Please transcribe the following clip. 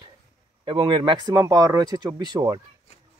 এবং এর maximum power রয়েছে 2400 ওয়াট।